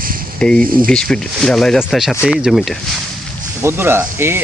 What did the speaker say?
এই 20 ফিট ঢালাই রাস্তার সাথেই জমিটা। বন্ধুরা, এই